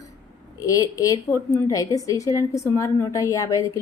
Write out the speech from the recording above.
Airport నుండి అయితే శ్రీశైలానికి సుమారు 155.